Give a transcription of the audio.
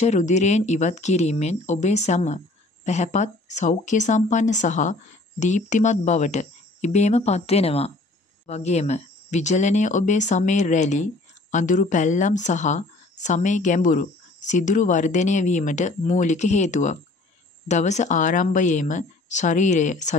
රුධිරයෙන් ඉවත් කිරීමෙන් ඔබේ සම පැහැපත්, සෞඛ්‍ය සම්පන්න සහ දීප්තිමත් බවට ඉබේම පත්වෙනවා. වගේම විජලනය ඔබේ සමේ රැලි, අඳුරු පැල්ලම් සහ සමේ ගැඹුරු සිදුරු වර්ධනය වීමට මූලික හේතුවක්. දවස ආරම්භයේම ශරීරය.